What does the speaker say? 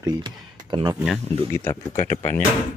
Knopnya untuk kita buka depannya.